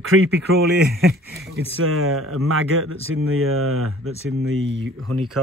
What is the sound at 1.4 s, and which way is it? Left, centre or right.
Speech, right.